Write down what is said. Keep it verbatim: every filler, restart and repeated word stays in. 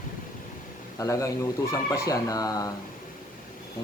Talagang inuutusan pa siya na.